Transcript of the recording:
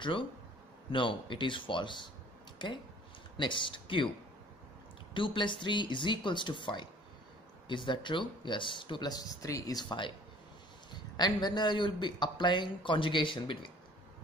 True? No, it is false. Okay. Next, Q. 2 plus 3 is equals to 5. Is that true? Yes, 2 plus 3 is 5. And when you will be applying conjugation between